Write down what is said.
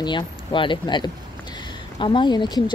Valeh müəllim. Amma yenə kim.